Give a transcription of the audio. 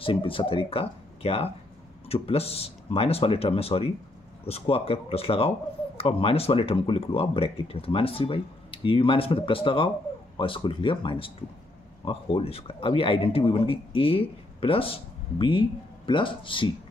Simple सा तरीका क्या, जो प्लस माइनस वाले टर्म है सॉरी, उसको आप क्या प्लस लगाओ और माइनस वाले टर्म को लिख लो आप ब्रैकेट में, तो -3y, ये भी माइनस में तो प्लस लगाओ और इसको लिख लिया -2 और होल स्क्वायर। अब ये आइडेंटिटी वही बन गई a plus b plus c।